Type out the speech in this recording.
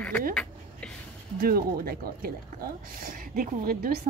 2 euros, d'accord, ok, d'accord. Découvrez 200.